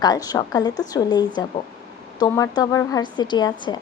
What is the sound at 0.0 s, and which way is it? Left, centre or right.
A woman's voice, centre.